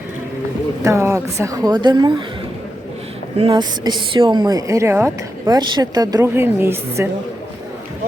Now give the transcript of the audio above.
Так, заходимо. У нас сьомий ряд, перше та друге місце.